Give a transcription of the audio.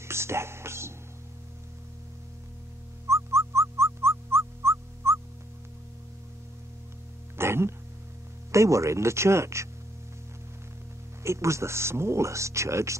Steps. Then they were in the church. It was the smallest church.